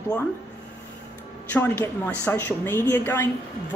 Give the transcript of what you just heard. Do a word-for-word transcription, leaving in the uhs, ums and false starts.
One. Trying to get my social media going.